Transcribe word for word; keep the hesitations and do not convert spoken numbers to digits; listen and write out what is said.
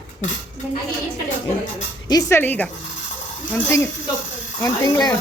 ಈ ಸಲ ಈಗ ಒಂದು ತಿಂಗ್ ಒಂದು ತಿಂಗಳ.